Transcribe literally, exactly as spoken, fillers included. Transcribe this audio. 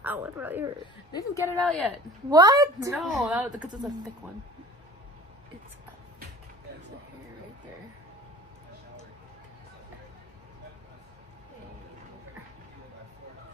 Ow, it really hurt. Didn't even get it out yet. What? No, that because it's a thick one. It's a, there's a hair right there.